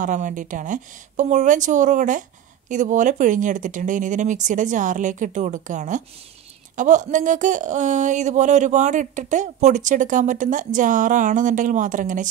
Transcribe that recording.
മാറാൻ വേണ്ടിയിട്ടാണ്. അപ്പോൾ മുഴുവൻ ചോറും ഇവിടെ ഇതുപോലെ പിഴിഞ്ഞെടുത്തിട്ടുണ്ട്. ഇനി ഇതിനെ മിക്സിയുടെ ജാറിലേക്ക് ഇട്ട് കൊടുക്കുകയാണ്. അപ്പോൾ നിങ്ങൾക്ക് ഇതുപോലെ ഒരുപാട് ഇട്ടിട്ട് പൊടിച്ചെടുക്കാൻ പറ്റുന്ന ജാറാണെന്നുണ്ടെങ്കിൽ മാത്രം ഇങ്ങനെ.